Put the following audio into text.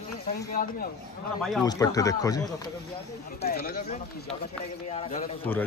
पूछ पट्टे देखो जी पूरा।